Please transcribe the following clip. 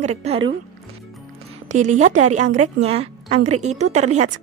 Anggrek baru. Dilihat dari anggreknya, anggrek itu terlihat.